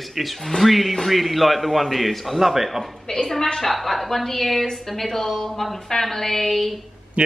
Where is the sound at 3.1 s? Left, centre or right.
Centre.